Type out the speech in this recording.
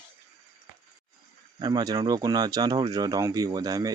အဲ့မှာကျွန်တော်တို့ခုနကြမ်းထောက်တွေတော့ဒေါင်းပြီးပေါ့။ဒါပေမဲ့